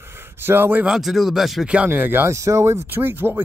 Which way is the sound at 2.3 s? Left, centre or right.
Right.